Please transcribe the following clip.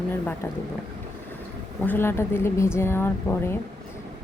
বাটা দেব। মশলাটা দিলে ভেজে নেওয়ার পরে।